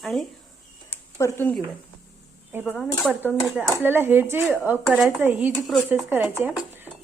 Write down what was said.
आणि परतून घेऊयात. हे बघा, मी परतून घेतलं. आपल्याला हे जे करायचं आहे, ही जी प्रोसेस करायची आहे.